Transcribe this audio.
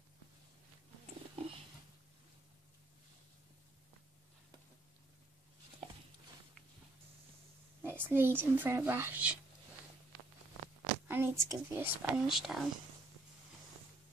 It's leading for a brush. I need to give you a sponge down.